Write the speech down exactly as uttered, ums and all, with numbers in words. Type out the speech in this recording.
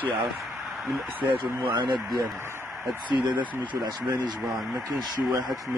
يعرف المأساة والمعاناة ديالها. هاد السيد هذا سميتو العشباني جبران، ما كاينش شي واحد في.